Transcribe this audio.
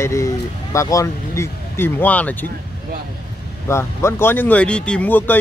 Thì bà con đi tìm hoa là chính. Và vẫn có những người đi tìm mua cây.